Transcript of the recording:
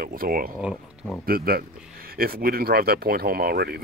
With oil. That if we didn't drive that point home already,